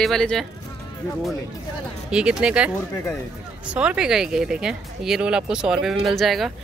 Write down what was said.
ये वाले जो है ये रोल है, ये कितने का है? 100 रुपये का एक है। 100 रुपये का एक है। देखें ये रोल आपको 100 रुपये में मिल जाएगा।